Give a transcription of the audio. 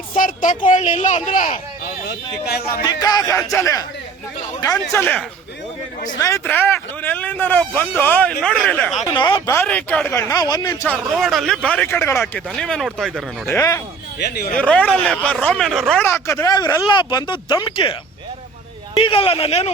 Sir ತಗೊಳ್ಳಿಲ್ಲ ಅಂದ್ರೆ ತಿಕ್ಕಾ ಗಂಚಲೆ ಗಂಚಲೆ. ಸ್ನೇಹಿತರೆ, ಇವನೆಲ್ಲಿಂದನೋ ಬಂದು ಇಲ್ಲಿ ನೋಡ್ರಿ, ಇಲ್ಲಿ ಬ್ಯಾರಿಕೇಡ್ಗಳನ್ನ 1 ಇಂಚ ರೋಡ್ ಅಲ್ಲಿ ಬ್ಯಾರಿಕೇಡ್ಗಳು ಹಾಕಿದ್ದ. ನೀವೇ ನೋಡ್ತಾ ಇದ್ದೀರ ನೋಡಿ. ಈ ರೋಡ್ ಅಲ್ಲಿ ರೋಮನ್ ರೋಡ್ ಹಾಕಿದ್ರೆ ಇವರೆಲ್ಲ ಬಂದು ಧಮಕಿ. ಈಗಲ್ಲ ನಾನೇನು.